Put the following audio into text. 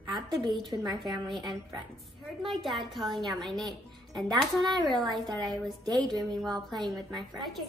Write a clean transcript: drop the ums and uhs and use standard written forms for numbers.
At the beach with my family and friends. I heard my dad calling out my name, and that's when I realized that I was daydreaming while playing with my friends.